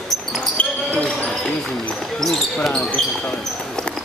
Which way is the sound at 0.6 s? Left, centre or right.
Left.